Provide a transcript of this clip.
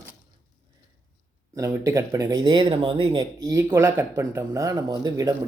நம்ம விட்டு கட் பண்ணிருக்கோம். இதே இது நம்ம வந்து இங்கே ஈக்குவலாக கட் பண்ணிட்டோம்னா நம்ம வந்து விட முடியும்.